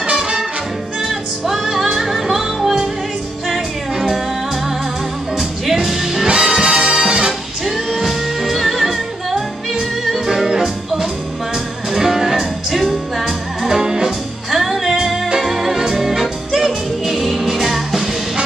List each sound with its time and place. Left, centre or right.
1.5 s music: centre
5.4 s music: centre
6.2 s brass instrument: right
7.6 s music: centre
13.6 s music: centre